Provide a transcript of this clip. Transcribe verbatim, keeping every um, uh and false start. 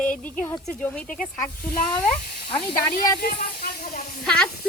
এইদিকে হচ্ছে জমি থেকে শাক তোলা হবে, আমি দাঁড়িয়ে আছি শাক।